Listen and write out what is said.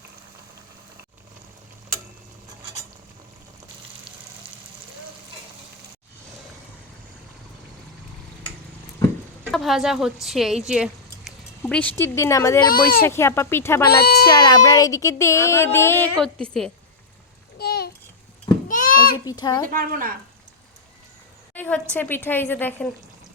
ভাজা হচ্ছে। এই যে বৃষ্টির দিন আমাদের বৈশাখী আপা পিঠা বানাচ্ছে, আর আবরার এদিকে দে দে করতেছে। এই যে পিঠা পারবো না। এই হচ্ছে পিঠা, এই যে দেখেন।